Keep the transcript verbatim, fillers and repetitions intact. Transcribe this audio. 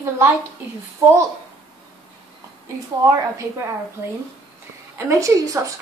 Leave a like if you fold before a paper airplane, and make sure you subscribe.